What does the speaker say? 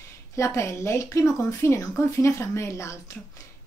La pelle è il primo confine non confine fra me e l'altro.